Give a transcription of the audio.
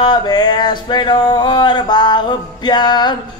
मेऽश्विनोर्बाहुभ्यां।